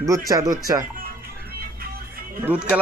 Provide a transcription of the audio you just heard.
দুধ চা, দুধ চা, দুধ।